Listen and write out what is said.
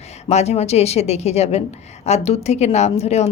মাঝে মাঝে এসে দেখে যাবেন। আর দূর থেকে নাম ধরে।